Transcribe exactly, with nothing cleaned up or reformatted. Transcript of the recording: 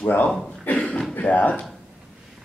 Well, that.